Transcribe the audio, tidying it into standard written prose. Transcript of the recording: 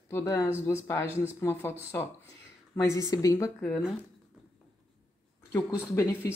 Todas as duas páginas para uma foto só. Mas isso é bem bacana, porque o custo-benefício.